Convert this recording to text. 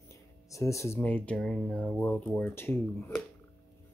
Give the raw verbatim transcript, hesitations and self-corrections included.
So this was made during uh, World War Two.